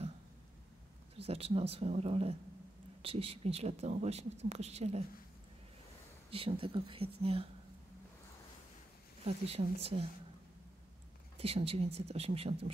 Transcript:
Który zaczynał swoją rolę 35 lat temu właśnie w tym kościele 10 kwietnia 1980.